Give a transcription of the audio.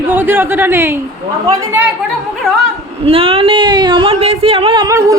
বৌদির অতটা নেই। না নেই, আমার বেশি, আমার আমার।